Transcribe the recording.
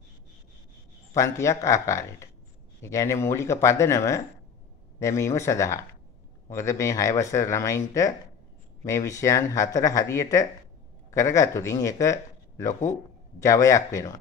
පන්තියක් ආකාරයට. ඒ කියන්නේ මූලික පදනම දැමීම සඳහා. මොකද මේ 6 වසර ළමයින්ට මේ විෂයන් හතර හරියට කරගත්තොත් ඒක ලොකු ජවයක් වෙනවා.